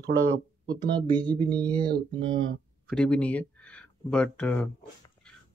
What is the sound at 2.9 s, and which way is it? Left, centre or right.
Speech, centre.